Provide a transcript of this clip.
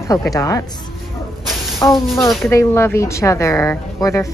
Polka dots. Oh, look, they love each other, or they're